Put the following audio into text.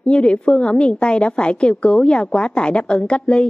Nhiều địa phương ở miền Tây đã phải kêu cứu do quá tải đáp ứng cách ly.